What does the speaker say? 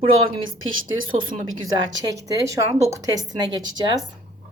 Brownie'miz pişti. Sosunu bir güzel çekti. Şu an doku testine geçeceğiz.